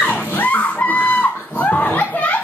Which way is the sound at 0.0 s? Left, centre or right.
Left.